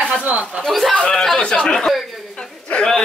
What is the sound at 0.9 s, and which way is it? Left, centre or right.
Speech, centre.